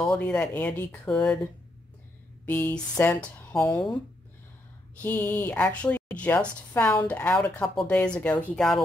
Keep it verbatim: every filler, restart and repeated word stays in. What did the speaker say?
That Andy could be sent home. He actually just found out a couple days ago. He got a